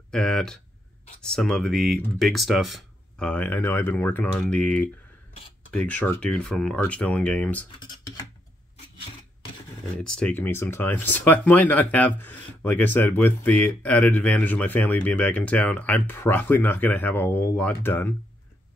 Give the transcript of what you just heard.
At some of the big stuff. I know I've been working on the big shark dude from Archvillain Games, and it's taken me some time, so I might not have, like I said, with the added advantage of my family being back in town, I'm probably not going to have a whole lot done.